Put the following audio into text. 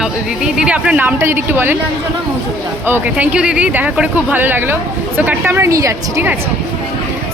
দিদি, দিদি, আপনার নামটা যদি একটু বলেন। নীলাঞ্জনা মজুমদার। ওকে, thank you দিদি, দেখা করে খুব ভালো লাগলো। সো কার্ডটা আমরা নিয়ে যাচ্ছি, ঠিক আছে?